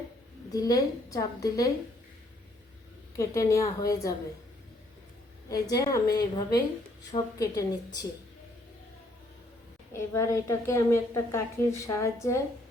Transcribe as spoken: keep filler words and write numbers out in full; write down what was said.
দিলেই, চাপ দিলেই কেটে নেওয়া হয়ে যাবে। এই যে আমি এইভাবেই সব কেটে নিচ্ছি। এবার এটাকে আমি একটা কাঠির সাহায্যে।